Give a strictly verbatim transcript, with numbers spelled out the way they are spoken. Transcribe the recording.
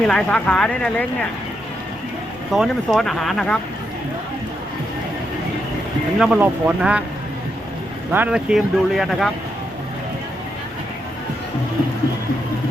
มีหลายสาขาเนี่ยในเล้งเนี่ย โซนนี้เป็นโซนอาหารนะครับ อันนี้เรามาหลบฝนนะฮะ ร้านไอศครีมดูเรียนนะครับ